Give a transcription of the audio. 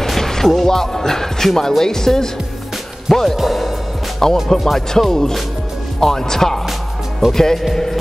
Roll out to my laces, but I want to put my toes on top, okay?